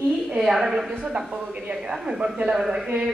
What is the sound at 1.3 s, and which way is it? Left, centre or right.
Speech, right.